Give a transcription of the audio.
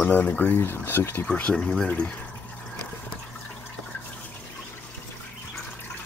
9 degrees and 60% humidity.